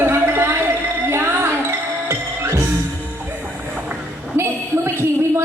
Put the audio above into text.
ทำอะไรยา นี่มึงไปขี่วินมอ